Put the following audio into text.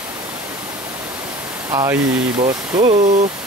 Ai, bosku.